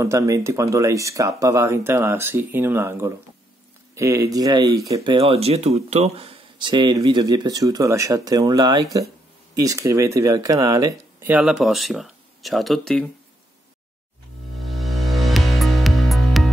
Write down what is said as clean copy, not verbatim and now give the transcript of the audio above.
Frontalmente quando lei scappa va a rintanarsi in un angolo. E direi che per oggi è tutto. Se il video vi è piaciuto lasciate un like, iscrivetevi al canale e alla prossima. Ciao a tutti!